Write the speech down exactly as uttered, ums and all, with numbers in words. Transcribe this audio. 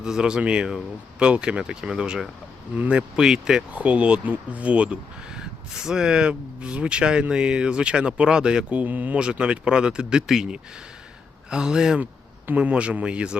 Зрозумію, пилкими такими дуже. Не пийте холодну воду. Це звичайний, звичайна порада, яку можуть навіть порадити дитині. Але ми можемо її.